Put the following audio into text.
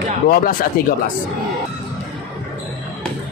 12-13.